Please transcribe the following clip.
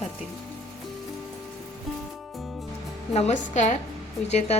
खातील. नमस्कार, विजेता.